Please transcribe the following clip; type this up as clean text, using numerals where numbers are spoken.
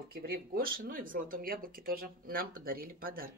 В Рив Гоше, ну и в Золотом Яблоке тоже нам подарили подарки.